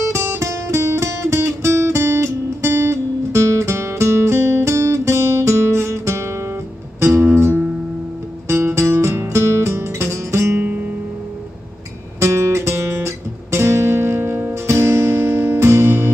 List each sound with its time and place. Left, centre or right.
0.0 s music: right
7.3 s music: right
10.6 s music: right
12.2 s music: right
14.5 s music: right